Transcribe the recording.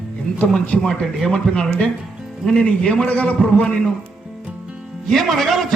ఎంత మంచి మాట అండి. ఏమంటున్నాడంటే, నేను ఏమడగాల ప్రభువా, నేను ఏమడగాల?